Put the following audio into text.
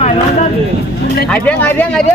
Ai biang, ai biang, ai biang.